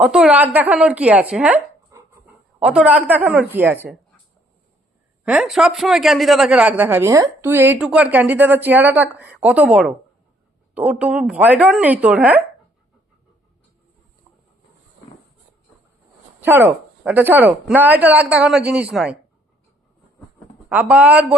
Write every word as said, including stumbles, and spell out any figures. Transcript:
অত রাগ দেখানোর কি আছে? হ্যাঁ, অত রাগ দেখানোর কি আছে? হ্যাঁ, সব সময় ক্যান্ডি দাদাকে রাগ দেখাবি? হ্যাঁ, তুই এইটুকু, আর ক্যান্ডি দাদার চেহারাটা কত বড়, তোর তোর ভয় ডর নেই তোর? হ্যাঁ, ছাড়ো এটা, ছাড়ো না, এটা রাগ দেখানোর জিনিস নয়। আবার।